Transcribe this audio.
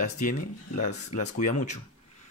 Las tiene, las cuida mucho.